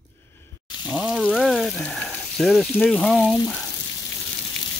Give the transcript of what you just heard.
All right, it's at its new home.